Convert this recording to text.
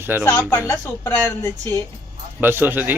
Sir? சாப்பாடுலாம் சூப்பராக இருந்துச்சு. பஸ் வசதி?